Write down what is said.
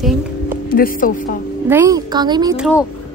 This sofa. नहीं, कहाँ गई मेरी थ्रो?